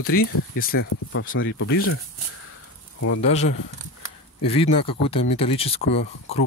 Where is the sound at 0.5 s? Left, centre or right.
Left.